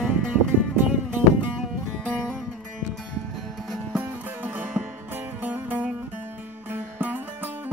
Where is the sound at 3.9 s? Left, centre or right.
Right.